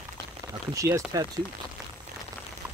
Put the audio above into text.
How come she has tattoos?